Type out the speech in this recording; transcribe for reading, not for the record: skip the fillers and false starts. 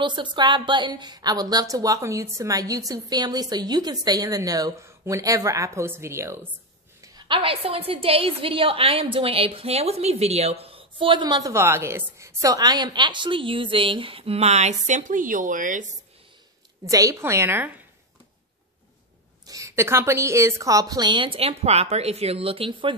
Subscribe button. I would love to welcome you to my YouTube family so you can stay in the know whenever I post videos. All right, so in today's video, I am doing a plan with me video for the month of August. So I am actually using my Simply Yours day planner. The company is called Planned and Proper if you're looking for